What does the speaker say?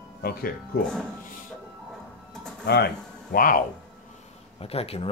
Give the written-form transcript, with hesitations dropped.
Okay, cool. All right. Wow. That guy can